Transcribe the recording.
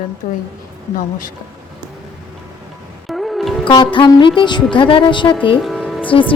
পর্যন্তই, নমস্কার। কথামৃতে সুধাধারার সাথে শ্রী শ্রী।